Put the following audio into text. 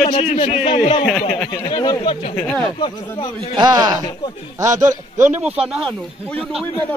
Dore undi mufana hano, uyu ni uw'Imena.